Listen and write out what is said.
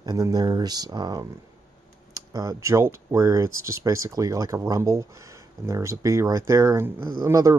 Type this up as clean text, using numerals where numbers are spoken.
And then there's Jolt, where it's just basically like a rumble. And there's a B right there, and another